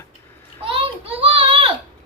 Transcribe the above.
어, 누가?